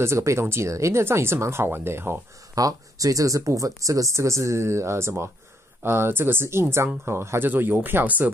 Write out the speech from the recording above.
的这个被动技能，诶，那这样也是蛮好玩的哈。好，所以这个是部分，这个是什么？这个是印章哈，它叫做邮票设。